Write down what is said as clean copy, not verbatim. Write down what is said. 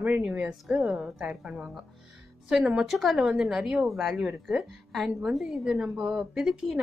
Tamil new இயர்ஸ்க்கு தயார் பண்ணுவாங்க. ஸோ இந்த மொச்சக்காயில் வந்து நிறைய வேல்யூ இருக்குது. அண்ட் வந்து இது நம்ம பிதுக்கி.